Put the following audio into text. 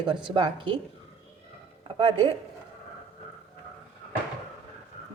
കുറച്ച് ബാക്കി. അപ്പോൾ അത്.